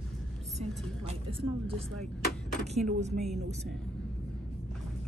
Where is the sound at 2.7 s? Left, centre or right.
Right.